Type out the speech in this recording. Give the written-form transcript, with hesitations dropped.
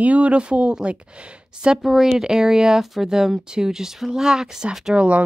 Beautiful, like, separated area for them to just relax after a long